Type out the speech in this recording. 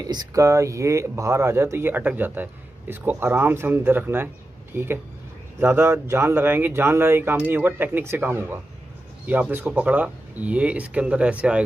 इसका ये बाहर आ जाए तो ये अटक जाता है। इसको आराम से हम इधर रखना है, ठीक है। ज़्यादा जान लगाएंगे, जान लगाए काम नहीं होगा, टेक्निक से काम होगा। ये आपने इसको पकड़ा, ये इसके अंदर ऐसे आएगा।